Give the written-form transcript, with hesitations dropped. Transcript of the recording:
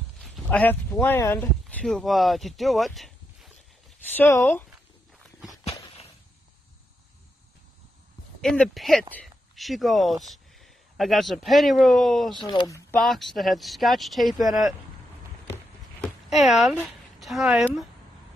I have planned to do it. So, in the pit she goes. I got some penny rolls, a little box that had Scotch tape in it, and time.